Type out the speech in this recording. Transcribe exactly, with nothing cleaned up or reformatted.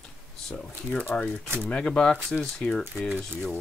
So here are your two mega boxes. Here is your